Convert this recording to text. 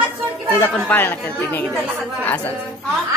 तुझा पण पाळणा करते मी एक दिवस असाच.